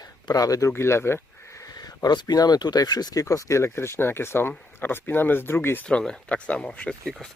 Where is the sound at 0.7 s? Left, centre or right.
Left.